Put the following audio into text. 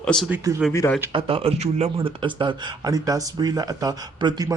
असं देखील रविराज आता अर्जुनला म्हणत असतात. आणि त्याच वेळेला आता प्रतिमा.